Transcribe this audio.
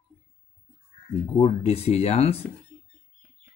Good decisions.